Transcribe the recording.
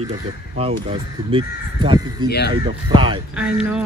Of the powders to make that thing kind of fry. I know.